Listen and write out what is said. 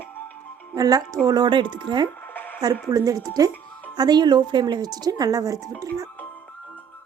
நல்லா தோலோடு எடுத்துக்கிறேன். கருப்பு உளுந்து எடுத்துகிட்டு அதையும் லோ ஃப்ளேமில் வச்சுட்டு நல்லா வறுத்து விட்டுடலாம்.